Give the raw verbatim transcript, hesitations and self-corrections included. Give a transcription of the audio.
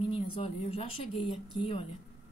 Meninas, olha, eu já cheguei aqui, olha.